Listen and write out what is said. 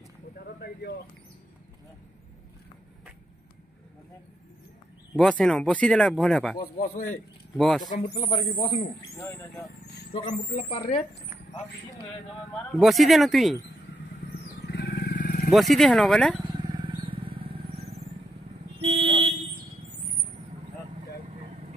Bus ହେନ, ବସିଦେଲେ ଭଲ୍ ହେବା। Bus, bus, ଓଏ। ବସ୍। ଚକା ମୁଟଲା ପାରେ କି ବସ୍ ନୁ। ଚକା ମୁଟଲା ପାରେ। ବସିଦେ ନ ତୁଇ। ବସିଦେ ହେନ ବୋଲେ।